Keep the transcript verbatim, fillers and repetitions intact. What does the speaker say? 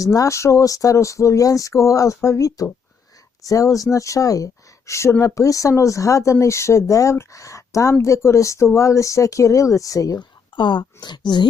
З нашого старослов'янського алфавіту. Це означає, що написано згаданий шедевр там, де користувалися кирилицею. А.